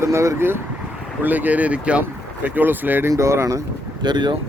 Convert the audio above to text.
വരുന്നവർക്ക് ഉള്ളിൽ കയറി ഇരിക്കാം. പൊയ്ക്കോളൂ, സ്ലൈഡിങ് ഡോറാണ്, കയറിയോ.